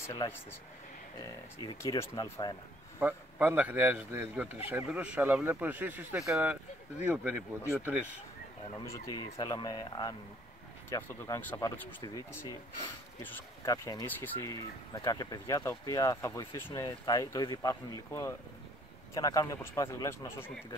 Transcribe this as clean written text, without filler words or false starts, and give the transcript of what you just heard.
Ελάχιστες, κυρίως στην Α1. Πάντα χρειάζεται 2-3 έμπειρους, αλλά βλέπω εσείς είστε κατά δύο περίπου, 2-3. Νομίζω ότι θέλαμε, αν και αυτό το κάνω και σαν παρότρυνση προς τη διοίκηση, ίσως κάποια ενίσχυση με κάποια παιδιά τα οποία θα βοηθήσουν το ήδη υπάρχον υλικό και να κάνουν μια προσπάθεια τουλάχιστον να σώσουν την